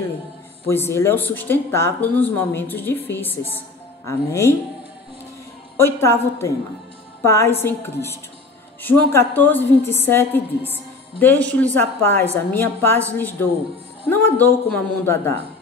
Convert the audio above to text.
Pois Ele é o sustentáculo nos momentos difíceis. Amém? Oitavo tema: paz em Cristo. João 14, 27 diz: Deixo-lhes a paz, a minha paz lhes dou. Não a dou como o mundo a dá.